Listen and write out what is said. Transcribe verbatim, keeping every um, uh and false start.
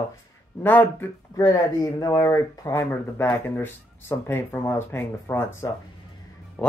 Not a great idea, even though I already primered the back and there's some paint from when I was painting the front. So.